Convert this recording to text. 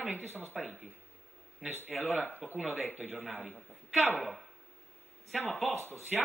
Sono spariti. E allora qualcuno ha detto ai giornali: cavolo, siamo a posto, siamo.